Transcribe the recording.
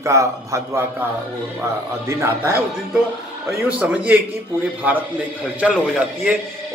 का भादवा का वो दिन आता है, उस दिन तो यूँ समझिए कि पूरे भारत में एक हलचल हो जाती है।